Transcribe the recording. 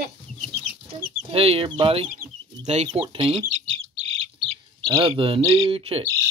Hey everybody, day 14 of the new chicks.